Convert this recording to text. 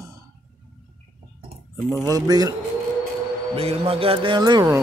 The motherfucker bigger than my goddamn living room.